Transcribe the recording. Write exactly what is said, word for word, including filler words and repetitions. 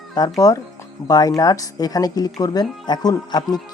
তারপর by nuts এখানে click করবেন। এখন আপনি।